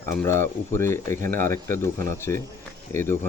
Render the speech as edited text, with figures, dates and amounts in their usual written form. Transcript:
আমরা উপরে এখানে আরেকটা দোকান আছে, এই দোকান।